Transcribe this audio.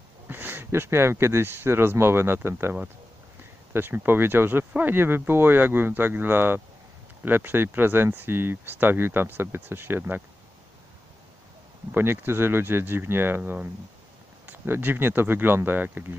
Już miałem kiedyś rozmowę na ten temat. Też mi powiedział, że fajnie by było, jakbym tak dla lepszej prezencji wstawił tam sobie coś jednak. Bo niektórzy ludzie dziwnie, no, dziwnie to wygląda, jak jakiś